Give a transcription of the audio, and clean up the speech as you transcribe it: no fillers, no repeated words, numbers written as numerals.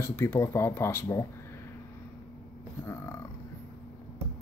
With people if all possible.